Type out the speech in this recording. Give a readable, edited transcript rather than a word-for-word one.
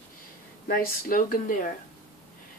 Nice slogan there.